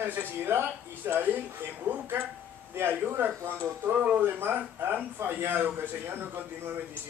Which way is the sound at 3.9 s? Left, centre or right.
Right.